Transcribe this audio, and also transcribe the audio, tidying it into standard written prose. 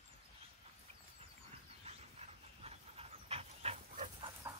(no speech)